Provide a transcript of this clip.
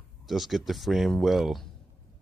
Just get the frame well.